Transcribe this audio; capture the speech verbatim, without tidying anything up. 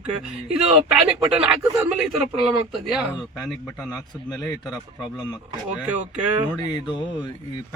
ಇದು panic button ಹಾಕಿಸಾದ್ಮೇಲೆ ಈ ತರ ಪ್ರಾಬ್ಲಮ್ ಆಗ್ತದ್ಯಾ? ಹೌದು, ಪ್ಯಾನಿಕ್ ಬಟನ್ ಹಾಕ್ಸಿದ್ಮೇಲೆ ಈ ತರ ಪ್ರಾಬ್ಲಮ್ ಆಗ್ತಾ ಇದೆ. ಓಕೆ ಓಕೆ ನೋಡಿ, ಇದು ಈ.